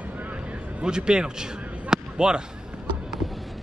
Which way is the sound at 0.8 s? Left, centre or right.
Right.